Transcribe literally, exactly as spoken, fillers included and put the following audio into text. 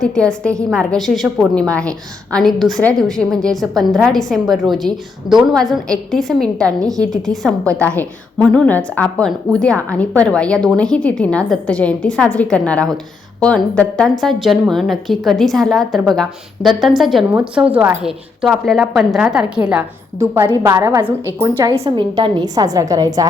तिथी असते ही मार्गशीर्ष पौर्णिमा आहे आणि दुसऱ्या दिवशी म्हणजेच पंधरा डिसेंबर रोजी दोन वाजून एकतीस मिनिटांनी ही तिथी संपत आहे. म्हणूनच आपण उद्या आणि परवा या दोनही तिथींना दत्तजयंती साजरी करणार आहोत. पण दत्तांचा जन्म नक्की कधी झाला तर बघा, दत्तांचा जन्मोत्सव जो आहे तो आपल्याला पंधरा तारखेला दुपारी बारा वाजून एकोणचाळीस मिनिटांनी साजरा करायचा.